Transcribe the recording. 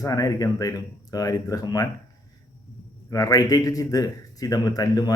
സാധനമായിരിക്കും എന്തായാലും. ഖാലിദ് റഹ്മാൻ വെറൈറ്റി ആയിട്ട് ചിദംബരം.